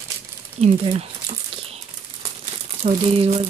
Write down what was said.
In there. Okay, so this is what